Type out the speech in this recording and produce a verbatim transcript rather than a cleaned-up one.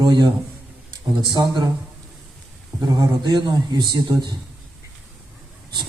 Героя Олександра, дорога родина і всі тут.